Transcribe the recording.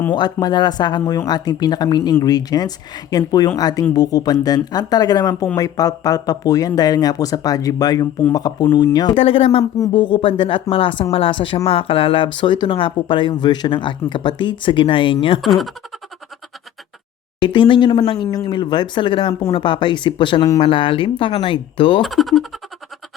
Mo at malalasahan mo yung ating pinaka main ingredients. Yan po yung ating buko pandan. At talaga naman pong may pulp-pulp pa po yan dahil nga po sa Fudgee Barr yung pong makapuno niya. Talaga naman pong buko pandan at malasang malasa siya, mga kalalab. So ito na nga po pala yung version ng aking kapatid sa ginaya niya. Tingnan nyo naman ang inyong email vibes. Talaga naman pong napapaisip po siya ng malalim. Taka na ito.